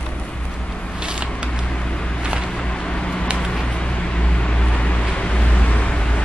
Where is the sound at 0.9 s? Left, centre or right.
Right.